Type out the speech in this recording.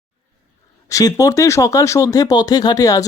শীত পড়তে সকাল সন্ধে পথে ঘাটে আজ।